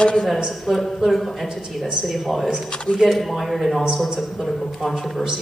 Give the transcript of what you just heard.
Tell you that as a political entity that City Hall is, we get mired in all sorts of political controversy.